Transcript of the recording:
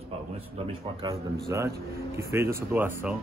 Pavões, juntamente com a Casa da Amizade, que fez essa doação.